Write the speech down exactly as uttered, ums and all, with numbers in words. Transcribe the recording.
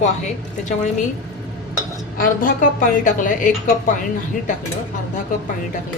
आहे, त्याच्यामुळे मी अर्धा कप पाणी टाकलं आहे, एक कप पाणी नाही टाकलं, अर्धा कप पाणी टाकलं.